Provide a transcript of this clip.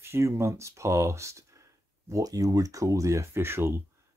Few months past what you would call the official